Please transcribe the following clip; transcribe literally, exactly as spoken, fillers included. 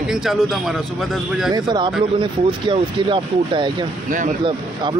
Checking चालू था हमारा सुबह दस बजे. नहीं, पर आप लोगों ने फोर्स किया, उसके लिए आपको उठाया क्या? मतलब आप.